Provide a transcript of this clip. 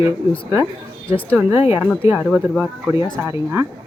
யூஸ்க்கு ஜஸ்ட்டு வந்து 260 ரூபா இருக்கக்கூடிய சாரீங்க.